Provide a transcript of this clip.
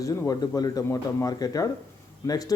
Vaddipalli tomato market yard. Next.